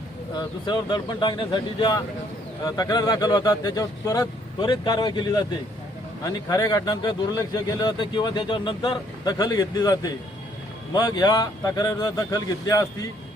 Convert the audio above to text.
दुसऱ्यावर दडपण टाकण्यासाठी ज्या तक्रार दाखल होतात, त्याच्यावर त्वरित त्वरित कारवाई केली जाते आणि खऱ्या घटनांकडे दुर्लक्ष केलं जातं किंवा त्याच्यावर नंतर दखल घेतली जाते. मग ह्या तक्रारीवर दखल घेतली असती.